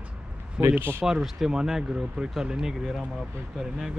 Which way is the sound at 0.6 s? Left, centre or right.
Right.